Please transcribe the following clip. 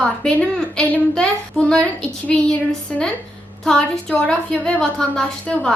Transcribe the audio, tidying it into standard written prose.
Benim elimde bunların 2020'sinin tarih, coğrafya ve vatandaşlığı var.